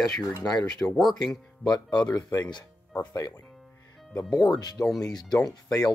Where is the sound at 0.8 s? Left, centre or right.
Centre.